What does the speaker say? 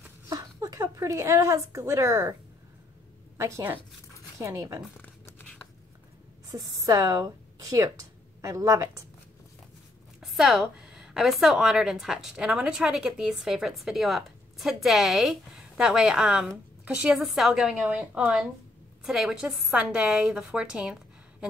Oh, look how pretty, and it has glitter. I can't even. This is so cute. I love it. So I was so honored and touched, and I'm going to try to get these favorites video up today. That way, because she has a sale going on today, which is Sunday the 14th. And